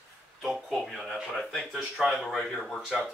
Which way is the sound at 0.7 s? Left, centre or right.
Centre.